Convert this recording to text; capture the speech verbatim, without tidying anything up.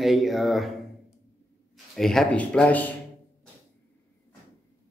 A, uh, a happy splash.